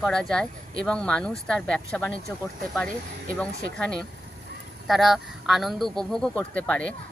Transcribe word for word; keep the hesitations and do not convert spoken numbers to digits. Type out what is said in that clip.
করা যায় এবং মানুষ তার ব্যবসা বাণিজ্য করতে পারে এবং সেখানে তারা আনন্দ উপভোগও করতে পারে।